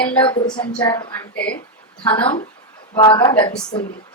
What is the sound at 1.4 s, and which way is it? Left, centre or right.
Speech, left.